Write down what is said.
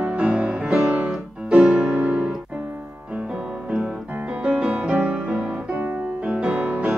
(no speech)